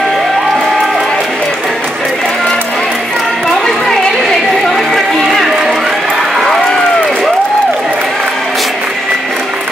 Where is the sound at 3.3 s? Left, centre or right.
Centre.